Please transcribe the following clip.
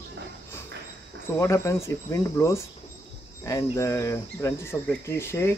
So what happens if wind blows and the branches of the tree shake?